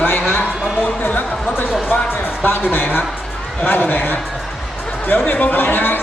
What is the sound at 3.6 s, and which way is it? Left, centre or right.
Chant, left.